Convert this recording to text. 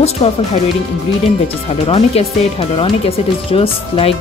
Most powerful hydrating ingredient, which is hyaluronic acid. Hyaluronic acid is just like